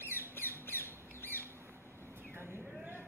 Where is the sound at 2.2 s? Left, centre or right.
Right.